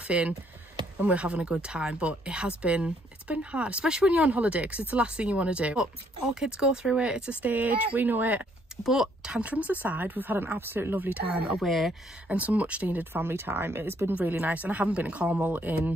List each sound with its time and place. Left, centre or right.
0.1 s speech: centre
7.4 s speech: right
8.8 s speech: centre
9.5 s speech: right
11.5 s speech: centre
12.3 s speech: right
14.4 s speech: right